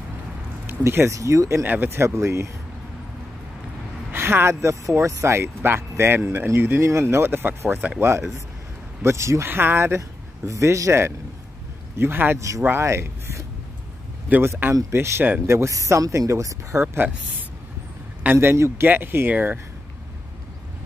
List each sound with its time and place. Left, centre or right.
0.7 s speech: right
1.6 s speech: right
4.1 s speech: right
9.5 s speech: right
9.9 s speech: right
12.4 s speech: right
14.4 s speech: right
16.8 s speech: right
18.2 s speech: right